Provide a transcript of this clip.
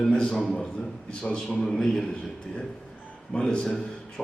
Ne zam vardı, bir saat sonra ne gelecek diye. Maalesef çok.